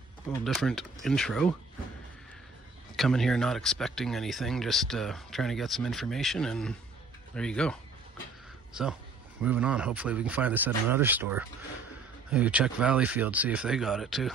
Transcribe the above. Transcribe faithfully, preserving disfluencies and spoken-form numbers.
A little different intro. Coming here not expecting anything, just uh, trying to get some information, and there you go. So, moving on. Hopefully we can find this at another store. Maybe check Valleyfield, see if they got it too.